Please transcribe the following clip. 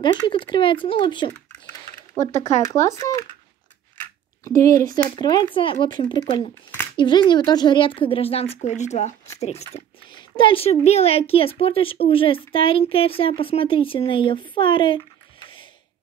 Багажник открывается. Ну, в общем, вот такая классная. Двери, все открывается. В общем, прикольно. И в жизни вы тоже редко гражданскую H2 встретите. Дальше белая Kia Sportage, уже старенькая вся. Посмотрите на ее фары.